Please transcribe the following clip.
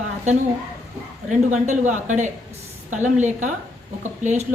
అతను 2 గంటలుగా అక్కడే స్థలం లేక ఒక ప్లేస్లో.